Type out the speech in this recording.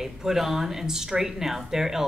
Put on and straighten out their